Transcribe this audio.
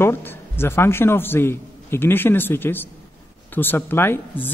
Short, the function of the ignition switch is to supply.